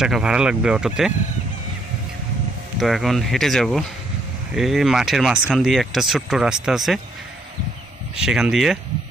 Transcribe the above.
টাকা ভাড়া লাগবে অটোতে। তো এখন হেঁটে যাব। এই মাঠের মাঝখান দিয়ে একটা ছোট্ট রাস্তা আছে, সেখান দিয়ে।